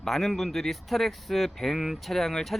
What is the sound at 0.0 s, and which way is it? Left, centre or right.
Speech, centre.